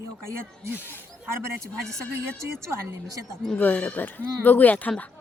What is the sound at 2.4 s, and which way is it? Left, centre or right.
Speech, right.